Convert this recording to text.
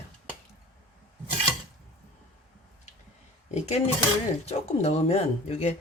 이 깻잎을 조금 넣으면 이게.